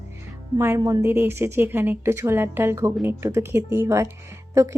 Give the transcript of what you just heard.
মায়ের মন্দিরে এসেছি, এখানে একটু ছোলার ডাল ঘুগনি একটু তো খেতেই হয়। তো।